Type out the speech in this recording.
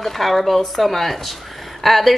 The Power Bowl so much. There's